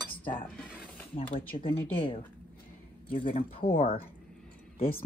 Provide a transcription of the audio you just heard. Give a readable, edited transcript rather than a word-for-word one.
Mixed up. Now what you're going to do, you're going to pour this.